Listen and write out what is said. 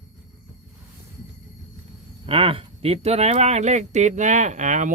ติดตัวไหนบ้างเลขติดนะ